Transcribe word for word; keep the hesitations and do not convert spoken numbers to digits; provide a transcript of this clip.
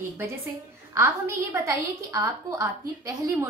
एक बजे से। आप हमें ये बताइए कि आपको आपकी पहली।